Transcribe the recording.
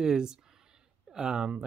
Is